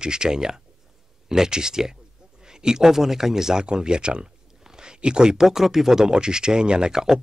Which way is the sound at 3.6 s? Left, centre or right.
Right.